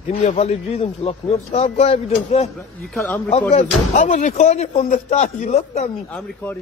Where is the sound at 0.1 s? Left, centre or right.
Centre.